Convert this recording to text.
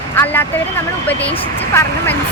അല്ലാത്തവരെ നമ്മൾ ഉപദേശിച്ച് പറഞ്ഞ്.